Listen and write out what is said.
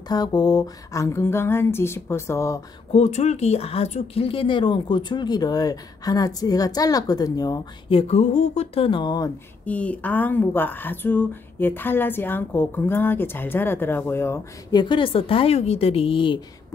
하고 안 건강한지 싶어서 그 줄기 아주 길게 내려온 그 줄기를 하나 제가 잘랐거든요. 예, 그 후부터는 이 아항무가 아주 탈나지 않고 건강하게 잘 자라더라고요. 예, 그래서 다육이들이